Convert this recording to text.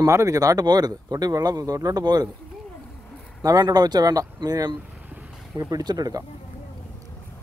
മാറി നിൽക്കുക, താഴോട്ട് പോകരുത്, തൊട്ടി വെള്ളം തൊട്ടിലോട്ട് പോകരുത്. എന്നാ വേണ്ട, ഇവിടെ വെച്ചാൽ വേണ്ട, മീൻ നമുക്ക് പിടിച്ചിട്ടെടുക്കാം.